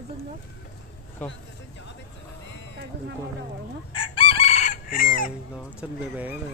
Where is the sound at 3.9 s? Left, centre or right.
Left.